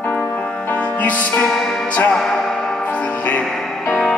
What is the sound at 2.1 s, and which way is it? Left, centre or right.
Music, centre.